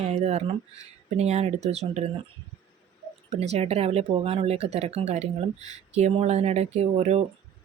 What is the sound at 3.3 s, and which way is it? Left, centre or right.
Speech, right.